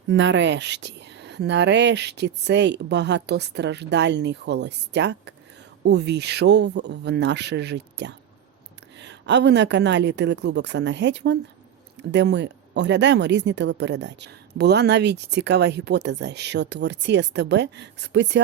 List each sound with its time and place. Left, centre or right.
0.1 s speech: right